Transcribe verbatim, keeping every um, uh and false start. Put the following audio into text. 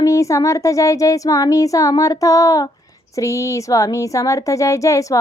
Samarth Jai Jai Swami Samarth. Shri Swami Samarth Jai Jai.